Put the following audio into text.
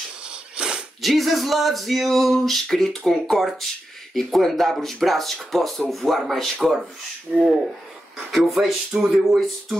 Jesus loves you, escrito com cortes, e quando abro os braços que possam voar mais corvos. Porque eu vejo tudo, eu ouço tudo.